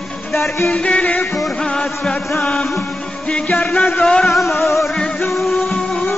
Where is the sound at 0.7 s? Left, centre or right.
Centre.